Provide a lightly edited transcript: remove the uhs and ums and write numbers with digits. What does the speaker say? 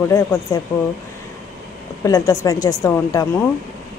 కూడా కొద్దిసేపు పిల్లలతో స్పెండ్ చేస్తూ ఉంటాము.